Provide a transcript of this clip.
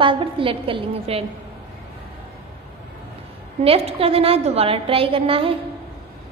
Password select कर लेंगे friend. Next कर देना है, दोबारा ट्राई करना है।